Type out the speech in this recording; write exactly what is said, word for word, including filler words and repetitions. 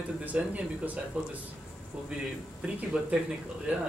This endgame because I thought this will be tricky but technical, yeah.